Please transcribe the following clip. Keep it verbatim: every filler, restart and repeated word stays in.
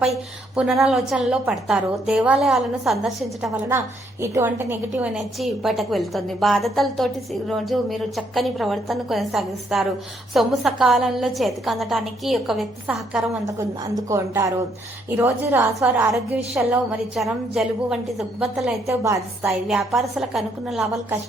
పునరాలోచనలో పడతారు. దేవాలయాలను సందర్శించడం వలన ఇటువంటి నెగిటివ్ ఎనర్జీ బయటకు వెళ్తుంది. బాధ్యతలతోటి రోజు మీరు చక్కని ప్రవర్తన కొనసాగిస్తారు. సొమ్ము సకాలంలో చేతికి అందటానికి ఒక వ్యక్తి సహకారం అందుకు అందుకుంటారు. ఈ రోజు రాశివారి ఆరోగ్య విషయాల్లో మరి జ్వరం, జలుబు వంటి రుగ్మతలు అయితే బాధిస్తాయి. వ్యాపారస్తులకు అనుకున్న లాభాలు కష్టం.